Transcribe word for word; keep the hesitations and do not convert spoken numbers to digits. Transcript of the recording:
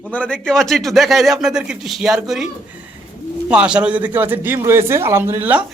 ওনারা দেখতে পাচ্ছি, একটু দেখাই দিই আপনাদেরকে, একটু শেয়ার করি। মাশাআল্লাহ, ওই যে দেখতে পাচ্ছেন ডিম রয়েছে, আলহামদুলিল্লাহ।